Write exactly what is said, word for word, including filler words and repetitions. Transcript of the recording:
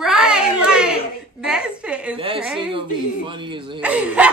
Right, like that shit is crazy. That shit gonna be funny as hell.